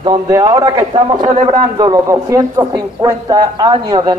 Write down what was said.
Donde ahora que estamos celebrando los 250 años de